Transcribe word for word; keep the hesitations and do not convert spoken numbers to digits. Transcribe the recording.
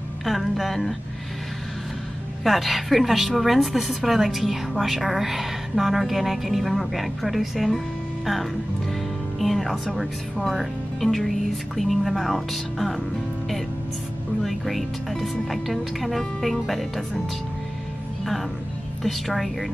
Um, then we got fruit and vegetable rinse. This is what I like to wash our non-organic and even organic produce in. Um, and it also works for injuries, cleaning them out. Um, it's really great a disinfectant kind of thing, but it doesn't um, destroy your